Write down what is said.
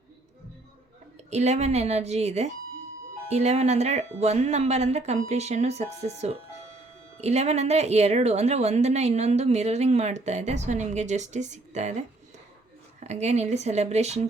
11 energy ಇದೆ. 11 ಅಂದರೆ one number ಅಂದರೆ ಕಂಪ್ಲೀಷನ್ನು, ಸಕ್ಸಸ್ಸು. 11 ಅಂದರೆ ಎರಡು, ಅಂದರೆ ಒಂದನ್ನು ಇನ್ನೊಂದು ಮಿರರಿಂಗ್ ಮಾಡ್ತಾ ಇದೆ. ಸೊ ನಿಮಗೆ ಜಸ್ಟಿಸ್ ಸಿಗ್ತಾ ಇದೆ. ಅಗೇನ್ ಇಲ್ಲಿ ಸೆಲೆಬ್ರೇಷನ್.